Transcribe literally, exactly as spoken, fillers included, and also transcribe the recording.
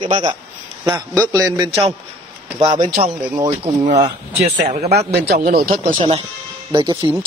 Các bác ạ. Nào, bước lên bên trong và bên trong để ngồi cùng uh, chia sẻ với các bác bên trong cái nội thất con xe này. Đây cái phím.